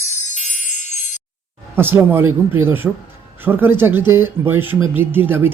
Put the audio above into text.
আসসালামু আলাইকুম প্রিয় দর্শক, সরকারি চাকরিতে বয়সসীমা বৃদ্ধির দাবিতে।